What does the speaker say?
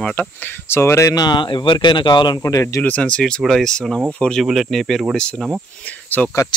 అనమాట. సో ఎవరికైనా కావాలనుకుంటే ఎడ్జులూసన్ సీడ్స్ కూడా ఇస్తున్నాము, 4G bullet Napier కూడా ఇస్తున్నాము. సో.